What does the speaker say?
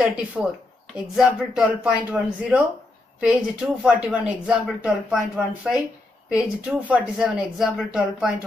34, example 12.10, page 241, example 12.15, page 247, example 12.